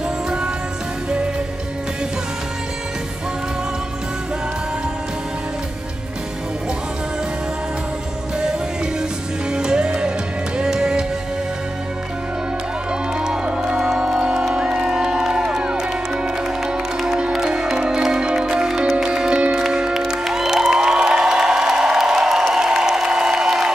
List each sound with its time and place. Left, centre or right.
9.5 s music: centre
13.2 s music: centre